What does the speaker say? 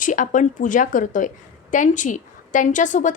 आपण पूजा करतोय त्यांच्यासोबत.